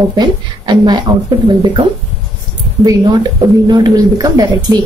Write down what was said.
Open, and my output will become V0 will become directly.